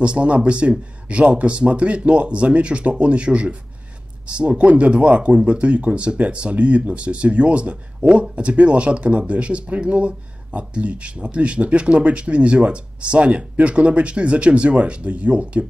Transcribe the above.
На слона b7 жалко смотреть, но замечу, что он еще жив. Конь d2, конь b3, конь c5. Солидно все, серьезно. О, а теперь лошадка на d6 прыгнула. Отлично, отлично. Пешку на b4 не зевать. Саня, пешку на b4 зачем зеваешь? Да елки.